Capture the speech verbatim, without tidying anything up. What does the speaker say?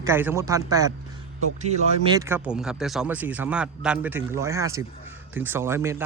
ไก่สมมติพันแปดตกที่ ร้อย เมตรครับผมครับแต่สองพันสี่สามารถดันไปถึง ร้อยห้าสิบ ถึง สองร้อย เมตรได้